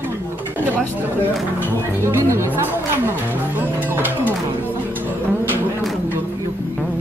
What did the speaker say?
근데 맛있다. 우리는 왜 싸먹는 맛 없었어? 아까 어떻게 먹으라 그랬어?